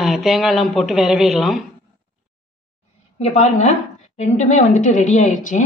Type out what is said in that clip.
தேங்காயெல்லாம் போட்டு விரவிடலாம். இங்கே பாருங்கள், ரெண்டுமே வந்துட்டு ரெடி ஆயிடுச்சு.